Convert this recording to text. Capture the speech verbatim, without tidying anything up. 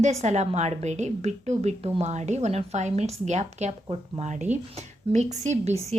ಒಂದೇ ಸಲ ಮಾಡಬೇಡಿ, ಬಿಟ್ಟು ಬಿಟ್ಟು ಮಾಡಿ. ಒಂದೊಂದು five minutes gap gap ಕೊಟ್ಟು ಮಾಡಿ. ಮಿಕ್ಸಿ ಬಿಸಿ.